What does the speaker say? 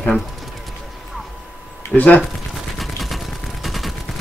Can. Is there?